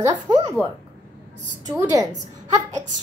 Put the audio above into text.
Of homework. Students have extra